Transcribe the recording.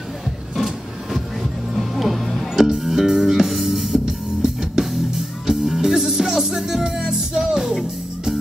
This is called Sitting on That Soul.